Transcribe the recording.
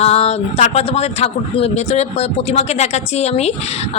তারপর তোমাদের ঠাকুর ভেতরে প্রতিমাকে দেখাচ্ছি আমি।